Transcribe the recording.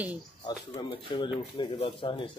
आज सुबह मैं 6 बजे उठने के बाद साहनी।